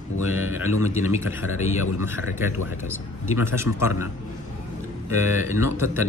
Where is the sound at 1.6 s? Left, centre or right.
Left.